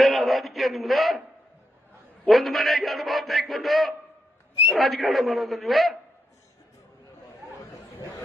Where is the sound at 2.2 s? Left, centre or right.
Centre.